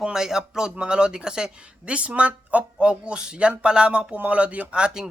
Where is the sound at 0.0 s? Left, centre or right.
Centre.